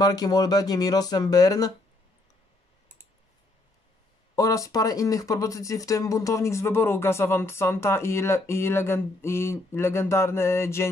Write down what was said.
Markiem Wahlbergiem i Rossem Byrne. Oraz parę innych propozycji, w tym Buntownik z wyboru Gusa Van Santa i legendarny Dzień.